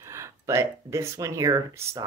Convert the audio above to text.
But this one here stopped.